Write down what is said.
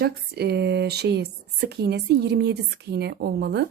Şeyi sık iğnesi 27 sık iğne olmalı.